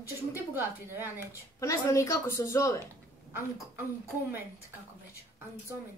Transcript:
Ćeš mu ti pogledat video, ja neću. Pa ne znam ni kako se zove. Uncomment, kako već. Uncomment.